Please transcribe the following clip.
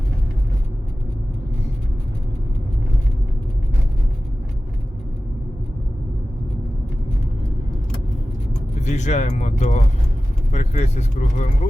Під'їжджаємо до перехрестя з круговим рухом.